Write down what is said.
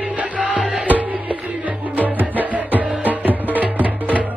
(no speech)